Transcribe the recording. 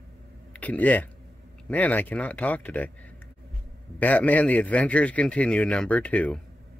Yeah. Man, I cannot talk today. Batman: The Adventures Continue, number 2.